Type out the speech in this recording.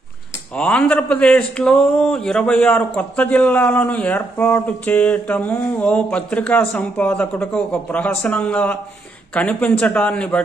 ఆంధ్రప్రదేశ్లో 26 కొత్త జిల్లాలను ఏర్పాటు చేయటము ఓ పత్రికా సంపాదకుడికి ఒక ప్రహసనంగా కనిపించటాన్ని.